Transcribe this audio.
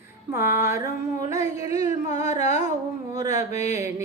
மாறும் உலகில் மாறாவும் உறவே.